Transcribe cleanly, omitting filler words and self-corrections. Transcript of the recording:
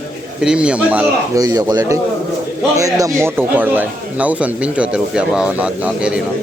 Premium માલ, જોઈ low quality, એકદમ મોટું ફળ ભાઈ. 975 રૂપિયા ભાવનો આજનો આ કેરીનો.